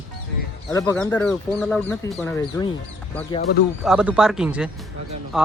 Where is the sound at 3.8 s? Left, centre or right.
Centre.